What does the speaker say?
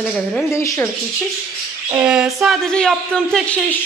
Veriyorum. Değişiyor için. Sadece yaptığım tek şey.